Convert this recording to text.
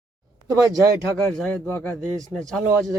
તો ભાઈ, જય ઠાકર, જય દ્વારકાધીશ. ને ચાલો આજે.